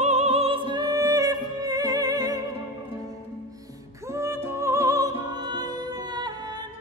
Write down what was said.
Que ton haleine.